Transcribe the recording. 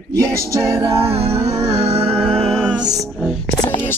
Jeszcze raz. Chcę jeszcze.